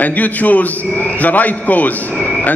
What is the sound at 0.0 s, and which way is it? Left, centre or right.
A man's voice, left.